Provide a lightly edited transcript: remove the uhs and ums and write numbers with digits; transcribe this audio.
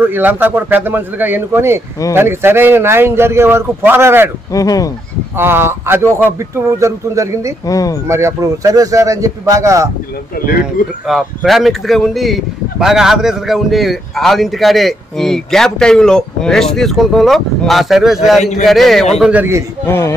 వీళ్ళంతా కూడా పెద్ద మనుషులుగా ఎన్నుకొని దానికి సరైన న్యాయం జరిగే వరకు పోరాడాడు. అది ఒక బిట్టు జరుగుతుంది జరిగింది. మరి అప్పుడు సర్వేశ్వర్ అని చెప్పి బాగా ప్రాముఖ్యతగా ఉండి బాగా ఆదరేసరిగా ఉండి వాళ్ళ ఇంటికాడే ఈ గ్యాప్ టైంలో రెస్ట్ తీసుకుంటంలో ఆ సర్వేశ్వర ఇంటికాడే ఉండటం జరిగేది.